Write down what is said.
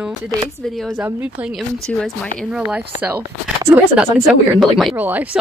Today's video is I'm gonna be playing MM2 as my in real life self. So the way I said that sounded so weird, but like my real life self.